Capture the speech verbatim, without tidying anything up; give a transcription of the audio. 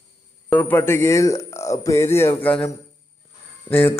Voter പട്ടികയിൽ പേര് ചേർക്കാനും നിങ്ങൾക്ക്.